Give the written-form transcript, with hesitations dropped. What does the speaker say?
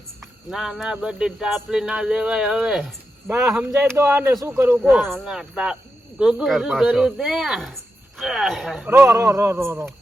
ના ના, બધી ટાપલી ના દેવાય હવે. બા, સમજાય દો આને, શું કરું કો? ના ના, ગોગુ શું કર્યું તે? Row row row row row.